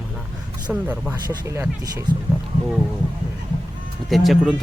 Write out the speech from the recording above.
म्हणा, सुंदर भाषाशैली अतिशय सुंदर. हो हो त्यांच्याकडून.